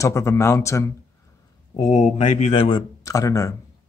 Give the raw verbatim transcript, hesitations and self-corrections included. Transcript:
Top of a mountain, or maybe they were, I don't know,